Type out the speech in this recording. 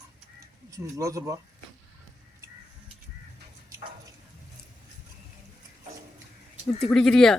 ஊற்றி குடிக்கிறியா?